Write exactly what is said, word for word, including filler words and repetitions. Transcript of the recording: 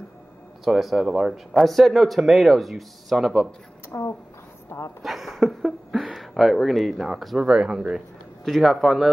That's what I said, a large. I said no tomatoes, you son of a... Oh, stop. All right, we're gonna eat now because we're very hungry. Did you have fun, Lily?